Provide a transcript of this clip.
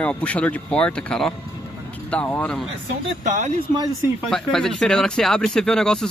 Ó, puxador de porta, cara, ó. Que da hora, mano. É, são detalhes, mas assim, faz diferença. Faz a diferença. Na hora que você abre, você vê o negócio.